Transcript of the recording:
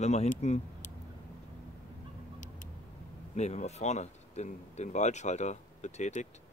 Wenn man hinten, nee, wenn man vorne den Waltschalter betätigt,